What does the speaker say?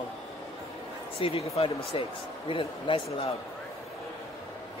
See if you can find the mistakes. Read it nice and loud.